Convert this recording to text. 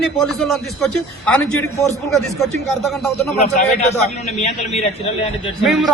పోలీసులను తీసుకొచ్చి ఆ నుంచి ఇటుకు ఫోర్స్ఫుల్ గా తీసుకొచ్చి ఇంకా అర్ధ గంట అవుతున్నా మంచం వేయట్లేదు. ప్రైవేట్ హాస్పిటల్ నుండి మీ అంతలో మీరు వచ్చిరా లేదంటే జడ్సన్? మేము.